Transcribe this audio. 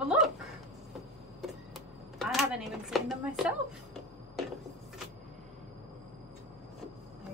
A look. I haven't even seen them myself.